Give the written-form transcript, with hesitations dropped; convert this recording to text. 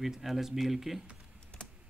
With lsblk.